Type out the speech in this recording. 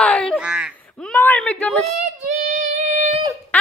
Mine McDonald's.